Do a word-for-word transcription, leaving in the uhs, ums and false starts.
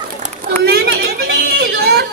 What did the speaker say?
तो मैंने इतनी जोर।